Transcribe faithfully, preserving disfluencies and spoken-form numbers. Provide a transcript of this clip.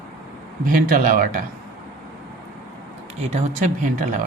Ventral aorta, এটা হচ্ছে ventral.